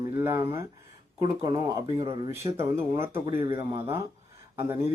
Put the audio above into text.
இல்லாமல் கொடுக்கணும் அப்படிங்கிற ஒரு விஷயத்தை வந்து உணர்த்தக்கூடிய விதமாக தான் அந்த நீதி.